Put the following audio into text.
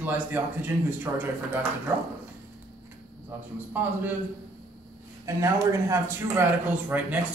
Utilize the oxygen whose charge I forgot to draw. This oxygen was positive. And now we're going to have two radicals right next